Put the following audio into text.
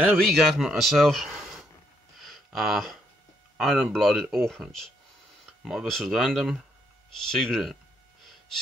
And we got myself Iron-Blooded Orphans, Mobile Suit Gundam Sigrun.